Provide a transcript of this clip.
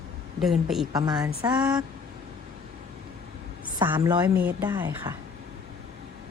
เดินไปอีกประมาณสัก 300 เมตรได้ค่ะ